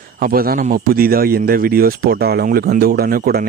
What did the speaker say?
அப்போ தான் நம்ம புதிதாக எந்த வீடியோஸ் போட்டாலும் உங்களுக்கு வந்து உடனுக்குடனே.